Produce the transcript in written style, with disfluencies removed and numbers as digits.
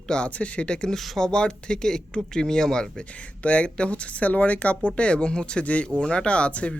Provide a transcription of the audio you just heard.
আছে সেটা কিন্তু সবার থেকে একটু প্রিমিয়াম আসবে। তো একটা হচ্ছে সালোয়ারের কাপড়টা এবং হচ্ছে যেই ওড়নাটা আছে।